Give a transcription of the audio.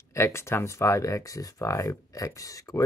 X times 5x is 5x squared.